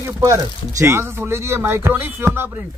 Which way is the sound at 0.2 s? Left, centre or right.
Right.